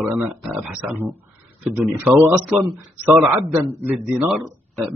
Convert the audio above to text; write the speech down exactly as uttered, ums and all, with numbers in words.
أنا أبحث عنه في الدنيا. فهو أصلا صار عبدا للدينار.